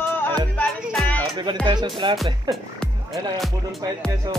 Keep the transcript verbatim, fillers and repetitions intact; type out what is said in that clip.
Happy Valentine's! Happy Valentine's sa lahat. Ayan ang budol fight guys. So,